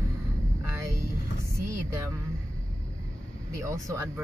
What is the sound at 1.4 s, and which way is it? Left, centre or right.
Music, centre.